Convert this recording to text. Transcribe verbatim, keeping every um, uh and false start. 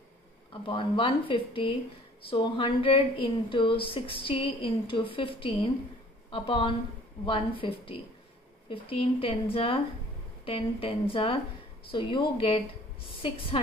upon one fifty. So one hundred into sixty into fifteen upon one fifty. fifteen tens are, ten tens are. So you get six hundred.